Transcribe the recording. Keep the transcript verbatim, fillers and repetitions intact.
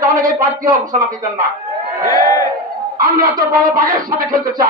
অনেকেই প্রার্থী ঘোষণা দিতেন না। আমরা তো বড় বাঘের সাথে খেলতে চাই।